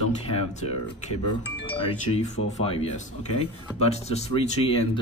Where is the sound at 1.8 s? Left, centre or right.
Left.